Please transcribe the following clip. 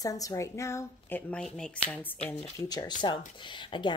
Sense right now, it might make sense in the future. So again,